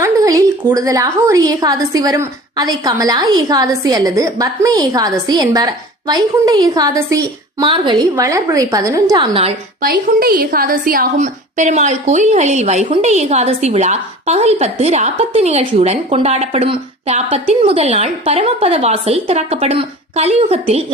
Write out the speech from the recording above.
ஆண்டுகளில் கூடுதலாக ஒரு ஏகாதசி வரும். அதை கமலா ஏகாதசி அல்லது பத்ம ஏகாதசி என்பர். வைகுண்ட ஏகாதசி மார்கழி வளர்பிறை 11ஆம் நாள் வைகுண்ட ஏகாதசி ஆகும். பெருமாள் கோயில்களில் வைகுண்ட ஏகாதசி விழா பகல் 10 ராப்பத்து நிகழ்ச்சியுடன் கொண்டாடப்படும். ராப்பத்தின் முதல் நாள் பரமபத வாசல் திறக்கப்படும். கலியுகத்தில்.